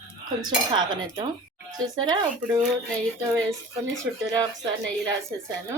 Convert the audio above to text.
కొంచెం కాగనిద్దాం. చూసారా, ఇప్పుడు నెయ్యితో వేసుకొని చుట్టూరా ఒకసారి నెయ్యి రాసేసాను.